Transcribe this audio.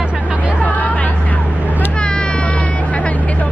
小飘跟说拜拜一下，拜拜。小飘，你可以说。